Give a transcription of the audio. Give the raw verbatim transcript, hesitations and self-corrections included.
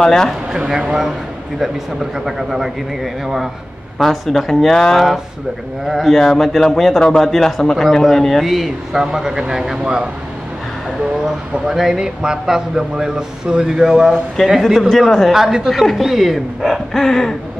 Ya. Kenyang, Wal. Tidak bisa berkata-kata lagi nih kayaknya, Wal. Pas sudah kenyang. Pas sudah kenyang. Ya, mati lampunya terobati lah sama kenyangnya ini ya. Terobati sama kekenyangan, Wal. Aduh, pokoknya ini mata sudah mulai lesu juga, Wal. Kayak ditutup jin rasanya. Ah, ditutup jin. Ditutup.